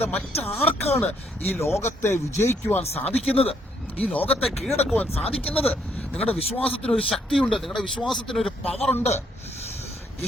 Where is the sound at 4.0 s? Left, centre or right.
Left.